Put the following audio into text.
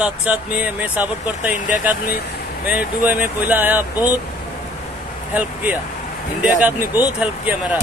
अच्छा आदमी है, मैं सपोर्ट करता है इंडिया का आदमी। मैं दुबई में पहला आया, बहुत हेल्प किया इंडिया का आदमी, बहुत हेल्प किया मेरा।